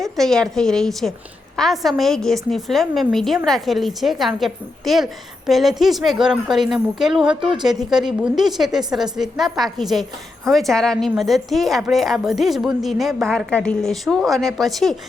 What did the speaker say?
તૈયાર થઈ રહી છે. આ સમયે ગેસની ફ્લેમ મેં મીડિયમ રાખેલી છે, કારણ કે તેલ પહેલેથી જ મેં ગરમ કરીને મૂકેલું હતું, જેથી કરી બુંદી છે તે સરસ રીતના પાકી જાય. હવે ઝારાની મદદથી આપણે આ બધી જ બુંદીને બહાર કાઢી લેશું અને પછી.